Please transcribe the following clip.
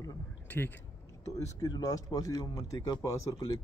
ठीक। तो इसके जो लास्ट पास है वो मनतीका पास और क्लिक।